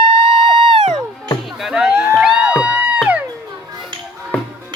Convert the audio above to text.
ก็ได้มา